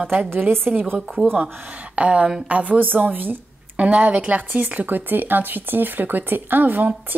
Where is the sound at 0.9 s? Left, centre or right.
Centre.